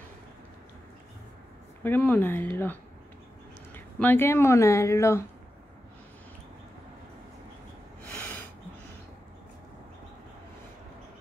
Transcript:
Ma che monello. Ma che monello.